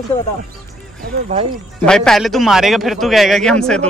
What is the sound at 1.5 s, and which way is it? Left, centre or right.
Speech, centre.